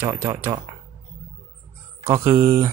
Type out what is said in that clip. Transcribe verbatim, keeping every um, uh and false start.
จาะเจาะเจาะ ก็คือ